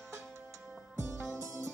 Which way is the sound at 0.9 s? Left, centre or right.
Right.